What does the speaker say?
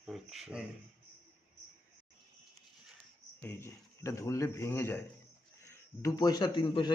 আচ্ছা। এই যে এটা ধরলে ভেঙে যায়। 2 পয়সা 3 পয়সা।